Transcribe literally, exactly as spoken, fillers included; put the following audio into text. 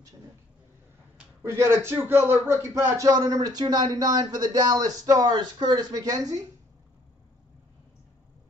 We've got a two-color rookie patch auto number two ninety-nine for the Dallas Stars, Curtis McKenzie.